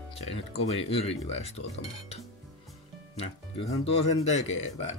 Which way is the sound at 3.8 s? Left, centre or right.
Left.